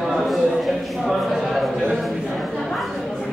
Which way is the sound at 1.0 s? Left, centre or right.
Centre.